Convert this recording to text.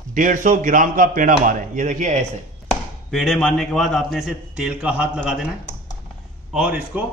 150 ग्राम का पेड़ा मारें। ये देखिए ऐसे पेड़े मारने के बाद आपने इसे तेल का हाथ लगा देना है और इसको।